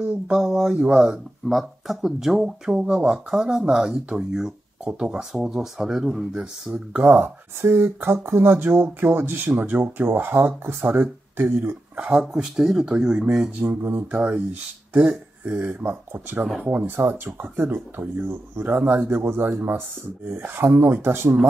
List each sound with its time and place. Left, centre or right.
0.0 s speech: centre
6.7 s speech: right
7.2 s speech: right
12.0 s speech: centre
14.1 s speech: right
15.0 s speech: centre
15.5 s speech: right